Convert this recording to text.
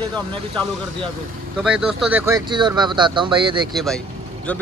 तो हमने भी चालू कर दिया फिर। तो भाई दोस्तों देखो एक चीज़ और मैं बताता हूँ भाई, ये देखिए भाई।